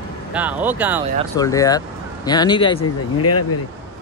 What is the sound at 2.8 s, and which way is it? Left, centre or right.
Speech, left.